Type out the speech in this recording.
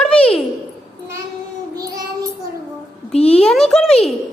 করবি? বিরিয়ানি করব। বিরিয়ানি করবি?